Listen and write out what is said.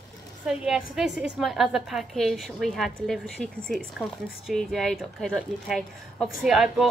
So yeah, so this is my other package we had delivered. You can see it's come from studio.co.uk. Obviously, I bought